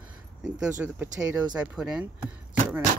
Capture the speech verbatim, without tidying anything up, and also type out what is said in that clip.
I think those are the potatoes I put in. So we're gonna